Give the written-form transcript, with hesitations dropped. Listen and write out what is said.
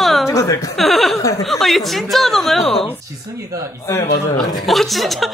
찍어도 될까요? 아, 이게 진짜잖아요. 지승이가 네, 맞아요. 진짜.